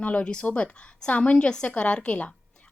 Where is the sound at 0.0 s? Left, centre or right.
Left.